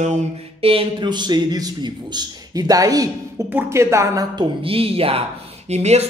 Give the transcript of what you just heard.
Entre os seres vivos. E daí o porquê da anatomia e mesmo